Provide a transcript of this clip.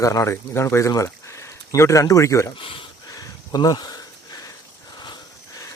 കർണാടകയും. ഇതാണ് പൈതൽമല. ഇങ്ങോട്ട് രണ്ട് വഴിക്ക് വരാം. ഒന്ന്